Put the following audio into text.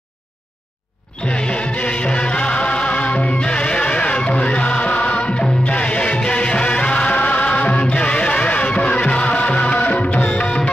Jaya Jaya Ram Jaya Raghuram, Jaya Jaya Ram Jaya Raghuram.